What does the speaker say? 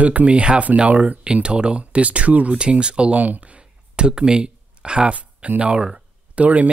Took me half an hour in total. These two routines alone took me half an hour. 30